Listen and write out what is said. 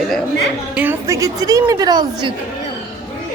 Beyaz da getireyim mi birazcık?